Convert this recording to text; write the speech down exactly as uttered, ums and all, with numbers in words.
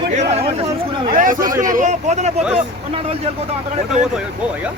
అరే, చూసుకున్నాం, పోతున్నా, పోతూ. నాలుగు రోజులు జైలుకు పోతాం, అంతకంటే. పోతా, పోతా, పో అయ్యా.